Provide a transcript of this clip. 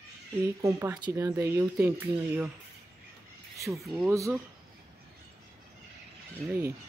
E compartilhando aí o tempinho aí, ó. Chuvoso. Olha aí.